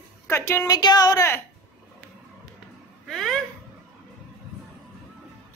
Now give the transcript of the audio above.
Cartoon में क्या हो रहा है?